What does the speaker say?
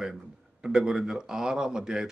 പറയുന്നുണ്ട്. 2 കൊരിന്ത്യർ 6-ാം അധ്യായത്തിൽ.